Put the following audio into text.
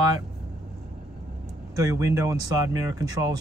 Got your window and side mirror controls.